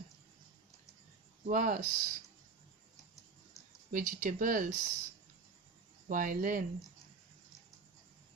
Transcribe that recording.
Vase, vegetables, violin.